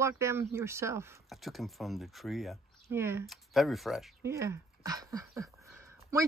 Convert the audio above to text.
Pluck them yourself. I took them from the tree. Yeah. Yeah. Very fresh. Yeah. Mooi.